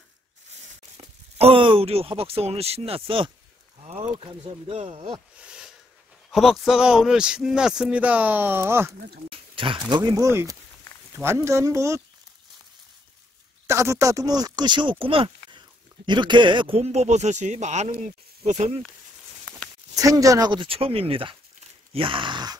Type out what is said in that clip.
우리 허박사 오늘 신났어. 아우, 감사합니다. 허박사가 오늘 신났습니다. 자, 여기 뭐 완전 뭐 따도 따도 뭐 끝이 없구만. 이렇게 곰보버섯이 많은 것은 생전하고도 처음입니다. 이야.